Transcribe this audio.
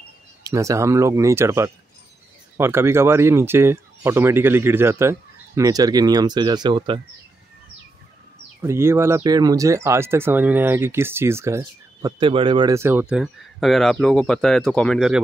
जैसे हम लोग नहीं चढ़ पाते। और कभी कभार ये नीचे ऑटोमेटिकली गिर जाता है, नेचर के नियम से जैसे होता है। और ये वाला पेड़ मुझे आज तक समझ में नहीं आया कि किस चीज़ का है। पत्ते बड़े बड़े से होते हैं। अगर आप लोगों को पता है तो कमेंट करके।